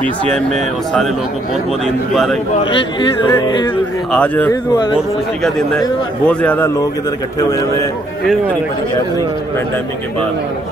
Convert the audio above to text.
BCI में और सारे लोगों को बहुत बहुत ईद मुबारक। तो आज बहुत खुशी का दिन है, बहुत ज़्यादा लोग इधर इकट्ठे हुए हुए हैं, इतनी बड़ी गैदरिंग पेंडेमिक के बाद।